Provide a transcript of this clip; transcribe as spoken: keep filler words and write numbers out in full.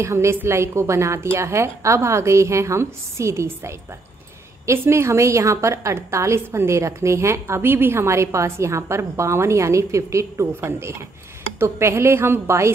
हमने सिलाई को बना दिया है। अब आ गए हैं हम सीधी साइड पर। इसमें हमें यहाँ पर अड़तालीस फंदे रखने हैं। अभी भी हमारे पास यहाँ पर बावन यानी बावन फंदे हैं। तो पहले हम बाईस।